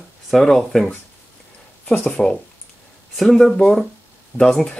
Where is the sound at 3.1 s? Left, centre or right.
Centre.